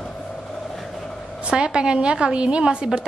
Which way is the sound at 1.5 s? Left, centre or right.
Right.